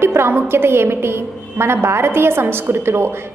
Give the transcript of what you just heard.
ప్రాముఖ్యత ఏమిటి? మన భారతీయ సంస్కృతిలో.